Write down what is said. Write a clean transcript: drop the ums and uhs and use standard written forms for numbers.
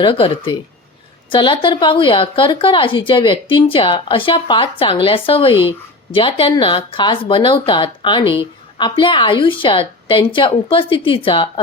करते. चला तर पाहूया कर्क राशीच्या व्यक्तींच्या अशा 5 चांगल्या सवयी ज्या त्यांना खास बनवतात आणि आपल्या आयुष्यात त्यांच्या उपस्थितीचा.